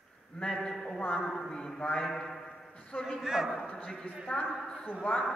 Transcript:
Mat 1, we invite Solihov, Tajikistan, Suvan,